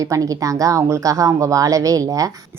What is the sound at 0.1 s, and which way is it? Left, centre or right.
A woman's voice, right.